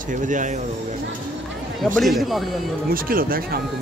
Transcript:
6 बजे आए और हो गया काम। बड़ी जल्दी पाखड़ी बंद। मुश्किल होता है शाम को।